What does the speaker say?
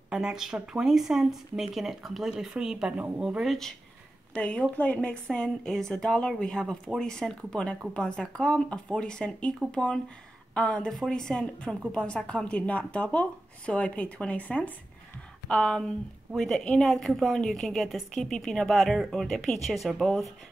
An extra 20 cents, making it completely free but no overage. The Yoplait mix-in is $1. We have a 40-cent coupon at coupons.com, a 40-cent e-coupon. The 40 cent from coupons.com did not double, so I paid 20 cents. With the in-ad coupon, you can get the Skippy peanut butter or the peaches or both.